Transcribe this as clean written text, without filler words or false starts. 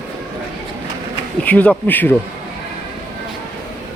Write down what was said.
260 euro.